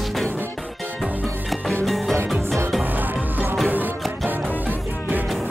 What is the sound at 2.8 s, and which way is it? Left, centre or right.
Music, right.